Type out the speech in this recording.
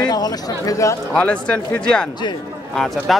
Holstein Friesian. আচ্ছা, দাঁত।